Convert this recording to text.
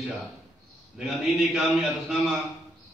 Dengan ini kami atas nama